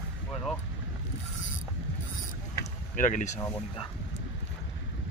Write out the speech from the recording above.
Bueno. Mira qué lisa más bonita.